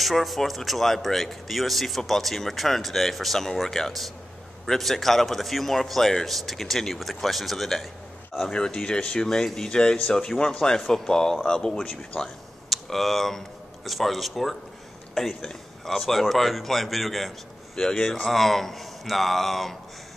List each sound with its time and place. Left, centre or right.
0.0 s speech: centre
8.4 s speech: centre
12.6 s speech: centre
17.7 s speech: centre